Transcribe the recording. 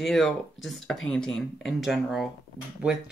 Do just a painting in general with